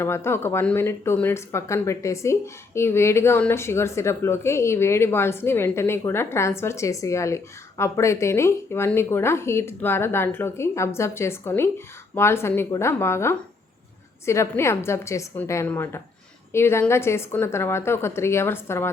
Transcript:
తర్వాత ఒక 1 minute 2 minutes పక్కన పెట్టేసి ఈ వేడిగా ఉన్న షుగర్ సిరప్లోకి ఈ వేడి బాల్స్ని వెంటనే కూడా ట్రాన్స్ఫర్ చేసేయాలి. అప్పుడైతేనే ఇవన్నీ కూడా హీట్ ద్వారా దాంట్లోకి అబ్జర్వ్ చేసుకొని బాల్స్ అన్నీ కూడా బాగా సిరప్ని అబ్జర్వ్ చేసుకుంటాయి అన్నమాట. ఈ విధంగా చేసుకున్న తర్వాత ఒక 3 అవర్స్ తర్వాత.